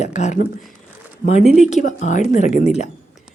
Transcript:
കാരണം മണ്ണിലേക്കിവ ആഴ്ന്നിറങ്ങുന്നില്ല.